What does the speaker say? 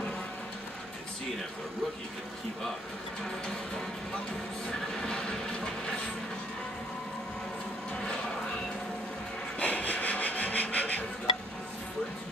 And seeing if the rookie can keep up.